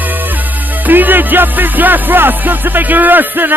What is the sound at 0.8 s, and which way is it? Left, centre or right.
Music, right.